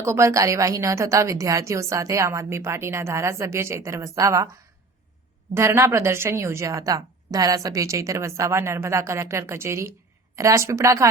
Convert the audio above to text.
પર કાર્યવાહી ન થતા વિદ્યાર્થીઓ સાથે આમ આદમી પાર્ટીના ધારાસભ્ય ચૈતર વસાવા ધરણા પ્રદર્શન યોજ્યા હતા. ધારાસભ્ય ચૈતર વસાવા નર્મદા કલેક્ટર કચેરી, રાજપીપળા ખાતે.